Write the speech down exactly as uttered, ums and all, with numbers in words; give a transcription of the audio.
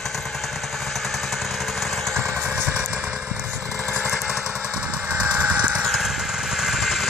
(no speech)